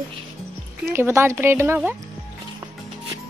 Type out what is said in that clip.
के बता आज परेड ना हुआ।